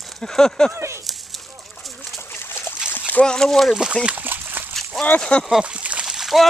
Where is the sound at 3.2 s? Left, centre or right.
Centre.